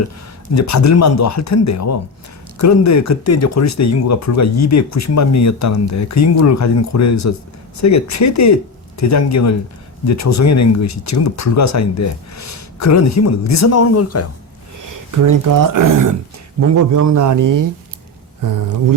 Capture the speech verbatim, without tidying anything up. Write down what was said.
이제 받을 만도 할 텐데요. 그런데 그때 이제 고려시대 인구가 불과 이백구십만 명이었다는데 그 인구를 가진 고려에서 세계 최대 대장경을 이제 조성해낸 것이 지금도 불가사인데 그런 힘은 어디서 나오는 걸까요? 그러니까 몽고 병란이 어, 우리.